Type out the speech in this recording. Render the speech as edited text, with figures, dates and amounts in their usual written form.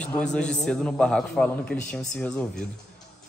Dois hoje cedo no barraco falando que eles tinham se resolvido.